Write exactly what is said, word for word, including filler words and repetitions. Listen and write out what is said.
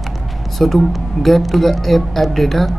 So to get to the app, app data,